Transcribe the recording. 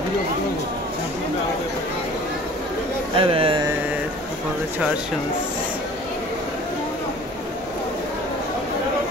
Evet, kapalı çarşımız.